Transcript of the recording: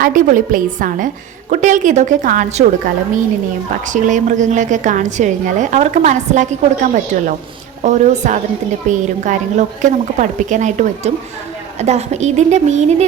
അടിപൊളി പ്ലേസാണ്. കുട്ടികൾക്ക് ഇതൊക്കെ കാണിച്ചു കൊടുക്കാമല്ലോ. മീനിനെയും പക്ഷികളെയും മൃഗങ്ങളെയൊക്കെ കാണിച്ചു കഴിഞ്ഞാൽ അവർക്ക് മനസ്സിലാക്കി കൊടുക്കാൻ പറ്റുമല്ലോ. ഓരോ സാധനത്തിന്റെ പേരും കാര്യങ്ങളും ഒക്കെ നമുക്ക് പഠിപ്പിക്കാനായിട്ട് പറ്റും. അതാ ഇതിന്റെ മീനിന്റെ.